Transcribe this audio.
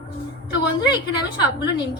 তো বন্ধুরা, এখানে আমি সবগুলো নিমকি